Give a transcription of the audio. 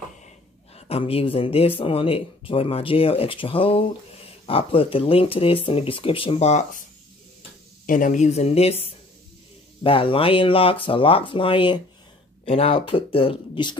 I'm using this on it, Joymygel Extra Hold. I'll put the link to this in the description box. And I'm using this by Lion Locks or Locks Lion. And I'll put the description.